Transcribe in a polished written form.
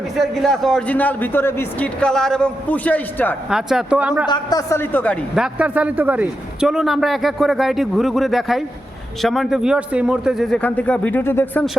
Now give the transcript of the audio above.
পিসের glass original, ভিতরে biscuit colour এবং পুশে স্টার্ট। আচ্ছা, তো আমরা ডাক্তার চালিত গাড়ি। ডাক্তার চালিত গাড়ি। চলুন আমরা এক এক করে গাড়িটি ঘুরে ঘুরে দেখাই। সম্মানিত ভিউয়ার্স, এই মুহূর্তে যে যেখান থেকে ভিডিওটি দেখছেন।